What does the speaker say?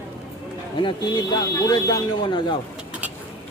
না, চিনির দাম, গুড়ের দাম নেবো না, যাও।